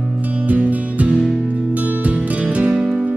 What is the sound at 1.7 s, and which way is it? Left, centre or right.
Music, right.